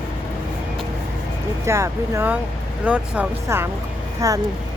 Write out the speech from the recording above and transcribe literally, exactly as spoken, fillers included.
นี่จ้าพี่น้องรถสองสามคัน